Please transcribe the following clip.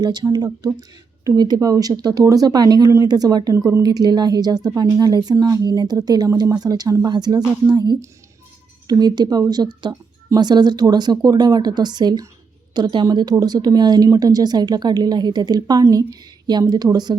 छान लागतो. तुम्ही ते पाहू शकता, थोडंसं पाणी घालून मी त्याचं वाटण करून घेतलेलं आहे. जास्त पाणी घालायचं नाही, नाहीतर तेलामध्ये मसाला छान भाजला जात नाही. तुम्ही ते पाहू शकता, मसाला जर थोडासा कोरडा वाटत असेल तर त्यामध्ये थोडंसं तुम्ही अळणी मटण ज्या साईडला काढलेलं आहे त्यातील पाणी यामध्ये थोडंसं.